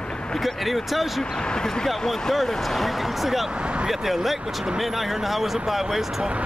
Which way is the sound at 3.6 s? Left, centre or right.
Right.